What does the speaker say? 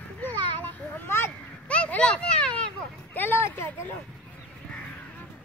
मोहम्मद चलो चलो चलो।